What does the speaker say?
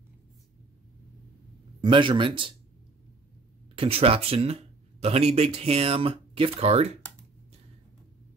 Measurement contraption, the Honey Baked Ham gift card.